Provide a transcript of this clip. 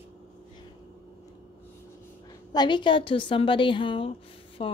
Like we go to somebody house for.